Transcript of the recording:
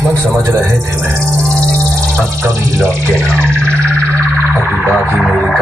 समझ रहे थे मैं, अब कभी लौट के ना आऊंगा। अभी बाकी मेरी।